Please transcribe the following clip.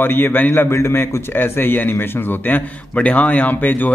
और ये vanilla build में कुछ ऐसे ही एनिमेशंस होते हैं, बट यहाँ पे जो